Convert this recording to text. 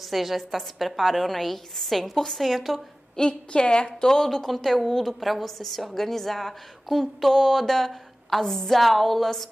Você já está se preparando aí 100% e quer todo o conteúdo para você se organizar com todas as aulas.